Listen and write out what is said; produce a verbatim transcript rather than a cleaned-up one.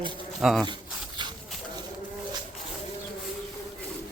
অঁ।